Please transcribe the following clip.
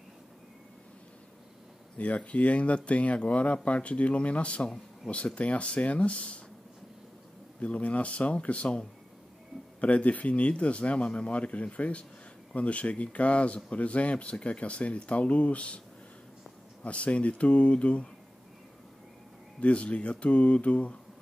E aqui ainda tem agora a parte de iluminação. Você tem as cenas de iluminação que são pré-definidas, né? Uma memória que a gente fez. Quando chega em casa, por exemplo, você quer que acende tal luz, acende tudo, desliga tudo.